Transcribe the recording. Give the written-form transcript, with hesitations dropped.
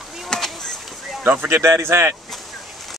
We were just, yeah. Don't forget Daddy's hat.